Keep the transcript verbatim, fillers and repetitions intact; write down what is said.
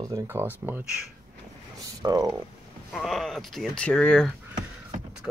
Those didn't cost much. So uh, that's the interior. Let's go.